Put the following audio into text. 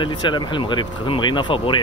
Lli tsalamḥ Lmeɣrib, txdem ɣina fabur.